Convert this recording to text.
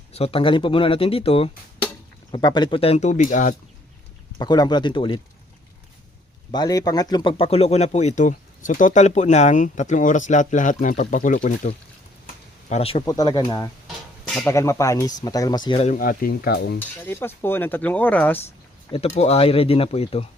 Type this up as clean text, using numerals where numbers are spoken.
So tanggalin po muna natin dito. Magpapalit po tayo ng tubig at pakulan po natin ito ulit. Bale, pangatlong pagpakulo ko na po ito. So total po ng 3 oras lahat-lahat ng pagpakulo ko nito. Para sure po talaga na matagal mapanis, matagal masira yung ating kaong. Kalipas po ng 3 oras, ito po ay ready na po ito.